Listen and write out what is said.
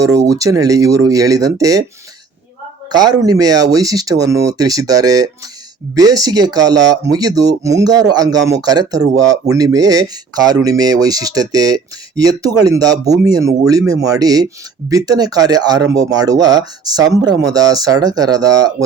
ಉಚ್ಚನಹಳ್ಳಿ ಇವರು ಹೇಳಿದಂತೆ ಕಾರುಣ್ಣಿಮೆಯ ವೈಶಿಷ್ಟ್ಯವನ್ನು ತಿಳಿಸಿದ್ದಾರೆ. ಬೇಸಿಗೆ ಕಾಲ ಮುಗಿದು ಮುಂಗಾರು ಹಂಗಾಮು ಕರೆತರುವ ಹುಣ್ಣಿಮೆಯೇ ಕಾರುಣಿಮೆ ವೈಶಿಷ್ಟ್ಯತೆ. ಎತ್ತುಗಳಿಂದ ಭೂಮಿಯನ್ನು ಉಳುಮೆ ಮಾಡಿ ಬಿತ್ತನೆ ಕಾರ್ಯ ಆರಂಭ ಮಾಡುವ ಸಂಭ್ರಮದ ಸಡಗರದ.